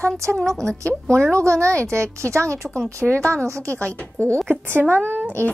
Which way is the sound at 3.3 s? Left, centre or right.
Right.